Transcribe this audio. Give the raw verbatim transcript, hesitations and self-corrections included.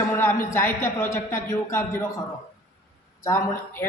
म्हणून आमी जायत्या प्रोजेक्टाक येवकार दिलो खरो, जावं म्हूण.